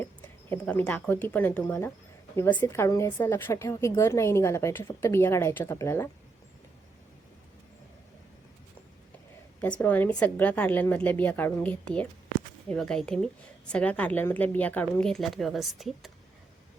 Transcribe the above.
हे बघा, मी दाखवती पण आहे तुम्हाला. व्यवस्थित काढून घ्यायचं. लक्षात ठेवा की गर नाही निघाला पाहिजे, फक्त बिया काढायच्यात आपल्याला. त्याचप्रमाणे मी सगळ्या कारल्यांमधल्या बिया काढून घेते. हे बघा, इथे मी सगळ्या कारल्यांमधल्या बिया काढून घेतल्यात व्यवस्थित.